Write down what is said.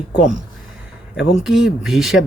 কম এবং কি ভিসা।